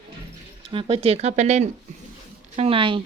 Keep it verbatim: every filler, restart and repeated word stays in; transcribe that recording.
มาก็เจอเข้าไปเล่น ข้างใน